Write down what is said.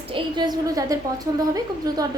এই ড্রেসগুলো যাদের পছন্দ হবে খুব দ্রুত অর্ডার।